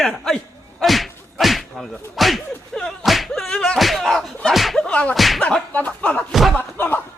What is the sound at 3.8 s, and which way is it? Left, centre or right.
Slap, centre.